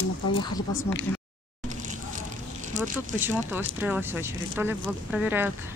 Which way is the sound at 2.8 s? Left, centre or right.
Right.